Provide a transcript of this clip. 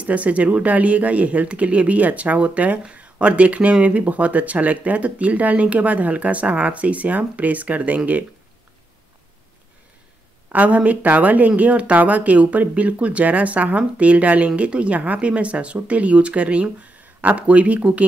तरह से ज़रूर डालिएगा, ये हेल्थ के लिए भी अच्छा होता है और देखने में भी बहुत अच्छा लगता है। तो तिल डालने के बाद हल्का सा हाथ से इसे हम प्रेस कर देंगे। अब हम एक तावा लेंगे और तावा के ऊपर बिल्कुल ज़रा सा हम तेल डालेंगे। तो यहाँ पे मैं सरसों तेल यूज कर रही हूँ, आप कोई भी कुकिंग